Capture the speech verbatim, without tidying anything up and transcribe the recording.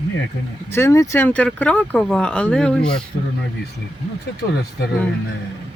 Ні, звісно. Це не центр Кракова, але Це друга ось сторона Вісли. Ну, це теж старовинне.